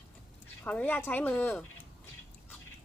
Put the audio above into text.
ขออนุญาตใช้มือ